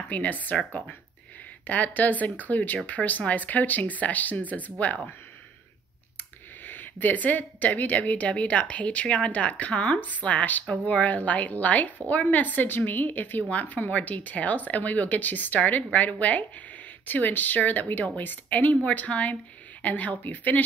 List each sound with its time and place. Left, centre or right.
0.1 s a woman's voice: left
6.6 s a woman's voice: left